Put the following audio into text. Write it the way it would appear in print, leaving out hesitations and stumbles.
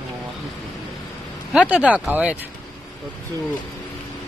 რატო დააკავეთ?